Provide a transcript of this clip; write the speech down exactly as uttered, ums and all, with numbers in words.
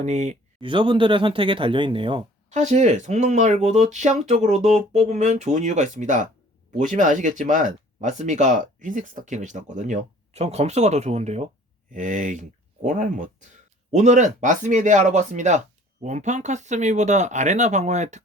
유저분들의 선택에 달려있네요. 사실 성능 말고도 취향적으로도 뽑으면 좋은 이유가 있습니다. 보시면 아시겠지만 마스미가 흰색 스타킹을 신었거든요. 전 검수가 더 좋은데요. 에이, 꼬랄못. 오늘은 마스미에 대해 알아보았습니다. 원판 카스미보다 아레나 방어의 특